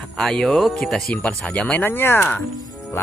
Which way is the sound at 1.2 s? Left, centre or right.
Centre.